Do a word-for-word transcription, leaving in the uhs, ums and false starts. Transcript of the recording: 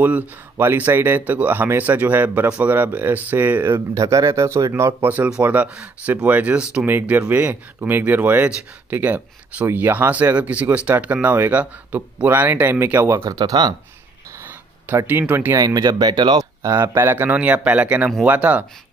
वाली साइड है तो हमेशा जो है बर्फ़ वगैरह से ढका रहता है। So it not possible for the ship voyages to make their way to make their voyage, ठीक है। सो यहाँ से अगर किसी को स्टार्ट करना होएगा तो पुराने टाइम में क्या हुआ करता था, thirteen twenty nine में जब बैटल ऑफ पैलाकनोन या पैलाकेनम हुआ था।